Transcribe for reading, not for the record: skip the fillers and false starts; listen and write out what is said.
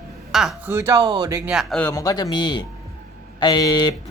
อ่ะคือเจ้า deck เนี้ยเออมันก็จะมี ไอ